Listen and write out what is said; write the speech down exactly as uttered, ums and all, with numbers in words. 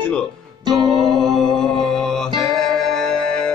De novo. Dó, Ré.